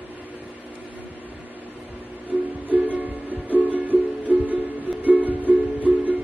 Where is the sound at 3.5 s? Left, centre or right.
Right.